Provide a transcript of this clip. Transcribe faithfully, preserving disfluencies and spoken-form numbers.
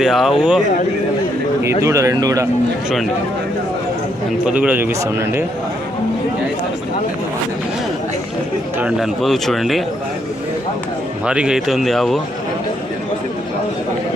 ఆవు, ఈ దూడ రెండు కూడా చూడండి. దాని పొదుగు కూడా చూపిస్తా ఉండండి. చూడండి, దాని పొదుగు చూడండి, భారీగా అయితే ఉంది ఆవు.